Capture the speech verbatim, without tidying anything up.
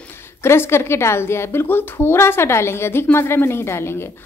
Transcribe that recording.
Crush करके डाल दिया है। बिल्कुल थोड़ा सा डालेंगे, अधिक मात्रा में नहीं डालेंगे।